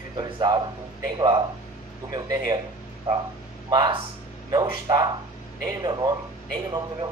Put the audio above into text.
Individualizado, então tem lá do meu terreno, tá? Mas não está nem no meu nome, nem no nome do meu